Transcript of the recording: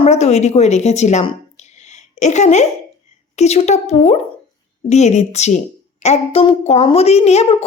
আমরা তৈরি করে রেখেছিলাম। এখানে কিছুটা পুর দিয়ে দিচ্ছি, একদম কমও দিইনি আবার।